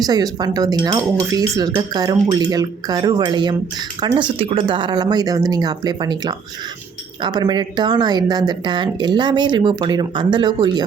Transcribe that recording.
Use பண்ணிட்டு வந்தீங்கன்னா உங்கள் ஃபேஸில் இருக்க கரும்புள்ளிகள், கருவளையம், கண்ணை சுற்றி கூட தாராளமாக இதை வந்து நீங்கள் அப்ளை பண்ணிக்கலாம். அப்புறமேட்டு டேர்ன் ஆகியிருந்தால் அந்த டேன் எல்லாமே ரிமூவ் பண்ணிடும். அந்தளவுக்கு ஒரு